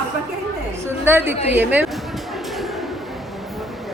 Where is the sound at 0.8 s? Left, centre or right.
Centre.